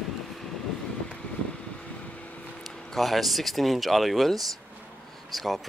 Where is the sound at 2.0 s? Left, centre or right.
Left.